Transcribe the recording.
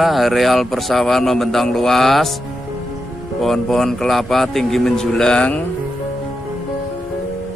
Areal persawahan membentang luas, pohon-pohon kelapa tinggi menjulang.